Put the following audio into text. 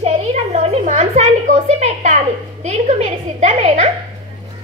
శరీరంలోని మాంసాన్ని కోసి పెట్టాలి. దీనికి మీరు సిద్ధమేనా?